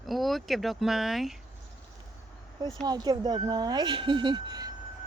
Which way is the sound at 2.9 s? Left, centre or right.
Centre.